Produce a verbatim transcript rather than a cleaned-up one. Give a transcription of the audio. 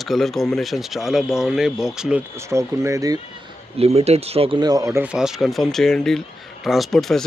Colour combinations చాలా బాగున్నాయి. బాక్స్లో స్టాక్ ఉన్నది, లిమిటెడ్ స్టాక్ ఉన్నాయి. Order fast confirm చేయండి. Transport facility.